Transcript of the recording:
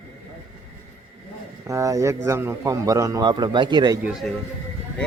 હા, એક્ઝામનું ફોર્મ ભરવાનું આપણે બાકી રહી ગયું છે.